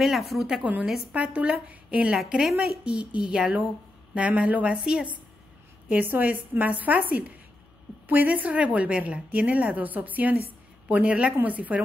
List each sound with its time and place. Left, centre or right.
0.0 s speech: centre
0.5 s a woman's voice: right
2.4 s speech: centre
2.8 s a woman's voice: centre
5.9 s a woman's voice: right